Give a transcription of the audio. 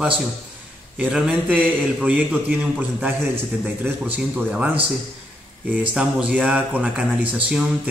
Espacio. Realmente el proyecto tiene un porcentaje del 73% de avance. Estamos ya con la canalización.